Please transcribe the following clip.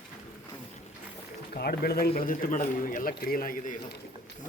ಕಾಡು ಬೆಳೆದಂಗೆ ಬೆಳೆದಿತ್ತು ಮೇಡಮ್, ಇವಾಗೆಲ್ಲ ಕ್ಲೀನ್ ಆಗಿದೆ ಏನೋ.